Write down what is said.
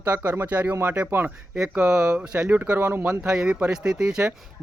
કર્મચારીઓ માટે પણ એક સેલ્યુટ કરવાનું મન થાય એવી પરિસ્થિતિ છે.